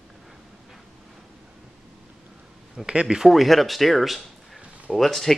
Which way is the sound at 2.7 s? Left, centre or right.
Right.